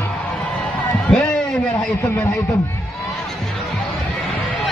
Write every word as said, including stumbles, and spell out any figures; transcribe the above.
Hei, merah hitam, merah hitam.